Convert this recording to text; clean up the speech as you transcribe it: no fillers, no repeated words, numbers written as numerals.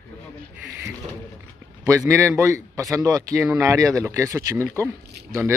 Pues miren, voy pasando aquí en un área de lo que es Xochimilco, donde